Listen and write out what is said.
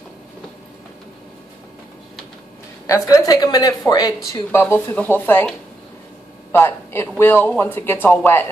Now it's going to take a minute for it to bubble through the whole thing, but it will once it gets all wet.